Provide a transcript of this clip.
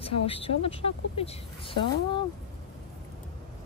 Całościowo trzeba kupić? Co?